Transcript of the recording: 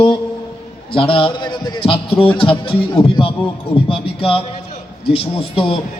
যারা ছাত্র ছাত্রী, অভিভাবক অভিভাবিকা, যে সমস্ত।